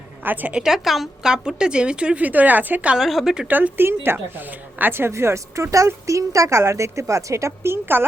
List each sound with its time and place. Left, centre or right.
0.3 s speech: right
0.5 s a woman's voice: centre
2.2 s speech: right
3.0 s a woman's voice: centre
3.4 s speech: right
3.8 s a woman's voice: right
5.1 s speech: right
5.7 s a woman's voice: right
7.6 s a woman's voice: right